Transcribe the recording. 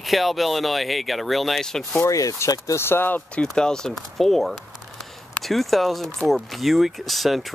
DeKalb, Illinois. Hey, got a real nice one for you. Check this out, 2004 Buick Sentra.